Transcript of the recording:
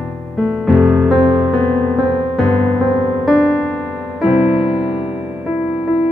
(no speech)